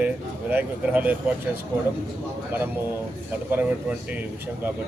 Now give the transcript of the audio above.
వినాయక విగ్రహాలు ఏర్పాటు చేసుకోవడం మనము మతపరమైనటువంటి విషయం కాబట్టి.